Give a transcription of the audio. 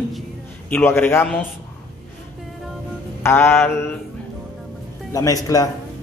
Y lo agregamos a la mezcla.